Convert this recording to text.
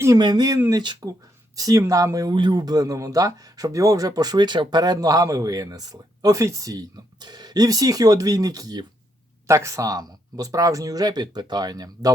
Іменинничку, всім нами улюбленому, да? Щоб його вже пошвидше вперед ногами винесли. Офіційно. І всіх його двійників. Так само. Бо справжній вже під питанням.